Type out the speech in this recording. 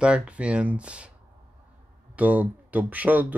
Tak więc do przodu.